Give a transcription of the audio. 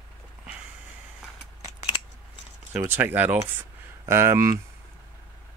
So we'll take that off.